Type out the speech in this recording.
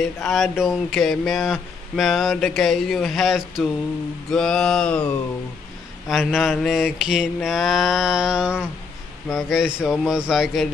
I don't care, meow, meow, the cat, you have to go. I'm not a kid now. My cat is almost like a.